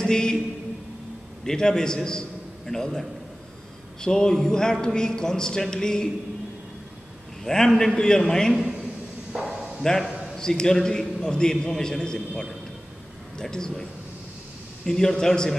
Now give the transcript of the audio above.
The databases and all that. So you have to be constantly rammed into your mind that security of the information is important. That is why in your third semester.